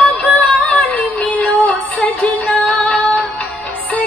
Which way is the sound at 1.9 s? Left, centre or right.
Centre.